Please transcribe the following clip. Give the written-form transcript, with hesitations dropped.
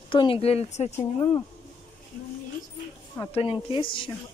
Тоник для лица тебе не надо? Ну, у меня есть. А, тоненький есть еще?